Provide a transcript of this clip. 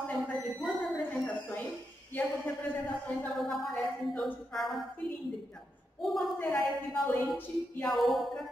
Temos aqui duas representações e essas representações elas aparecem então de forma cilíndrica. Uma será equivalente e a outra